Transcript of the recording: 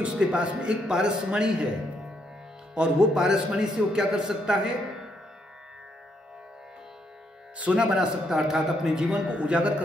उसके पास में एक पारसमणि है और वो पारसमणि से वो क्या कर सकता है? सोना बना सकता है, अर्थात अपने जीवन को उजागर कर।